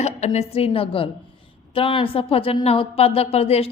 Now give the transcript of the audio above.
અને શ્રીનગર. 3. સફરજનના ઉત્પાદક પ્રદેશ.